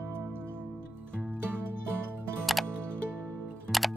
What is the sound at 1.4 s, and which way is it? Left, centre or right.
Music, right.